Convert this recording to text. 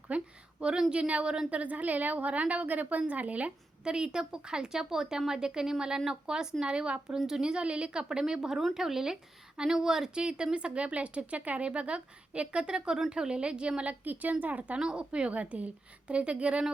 दाखवेन. वरून जिन्यावरून तर झालेला आहे, व्हरांडा वगैरे पण झालेला आहे. तर इथं खालच्या पोत्यामध्ये कनी मला नको असणारे वापरून जुनी झालेले कपडे मी भरून ठेवलेले आहेत आणि वरचे इथं मी सगळ्या प्लॅस्टिकच्या कॅरी बॅगा एकत्र करून ठेवलेले आहेत, जे मला किचन झाडताना उपयोगात येईल. तर इथं गिरण.